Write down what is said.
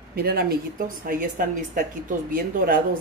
Miren, amiguitos, ahí están mis taquitos bien dorados.